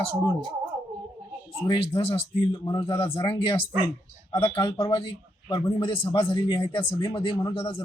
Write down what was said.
सोडून सुरेश धस असतील, मनोजदादा जरांगे असतील. आता काल परवा जी परभणीमध्ये सभा झालेली आहे, त्या सभेमध्ये मनोजदादा.